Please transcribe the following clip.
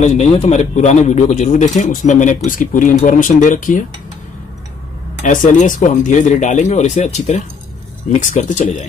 नहीं है तो हमारे पुराने वीडियो को जरूर देखें, उसमें मैंने इसकी पूरी इंफॉर्मेशन दे रखी है। SLES को हम धीरे धीरे डालेंगे और इसे अच्छी तरह मिक्स करते चले जाएंगे।